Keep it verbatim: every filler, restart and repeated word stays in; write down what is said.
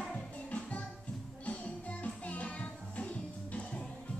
Is about to change.